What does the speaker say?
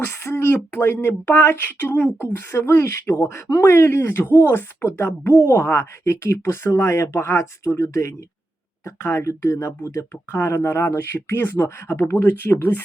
Осліпла й не бачить руку Всевишнього, милість Господа Бога, який посилає багатство людині. Така людина буде покарана рано чи пізно, або будуть її близькі.